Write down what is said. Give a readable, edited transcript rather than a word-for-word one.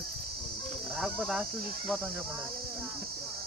రాకపోతే హాస్టల్ తీసుకుపోతాను చెప్పండి.